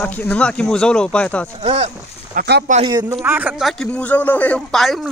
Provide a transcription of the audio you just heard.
Nungah kimu jou lou pa ta. Akap pa hi nungah khat cha kimu jou lou he, pai.